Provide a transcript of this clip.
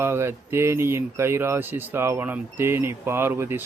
தேனியின் கைராசி ஸ்தாபனம் தேனி பார்வதி.